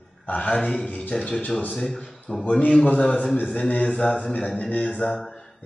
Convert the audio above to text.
Ahari igihe icyo ari cyo cyose. Ubwo n'ingo zaba zimeze neza, zimeranye neza.